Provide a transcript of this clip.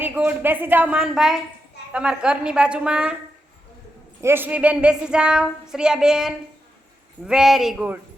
Good. બેસી જાઓ માનભાઈ, તમારા ઘરની બાજુમાં. યશવીબેન બેસી જાઓ. Shreyaben, very good.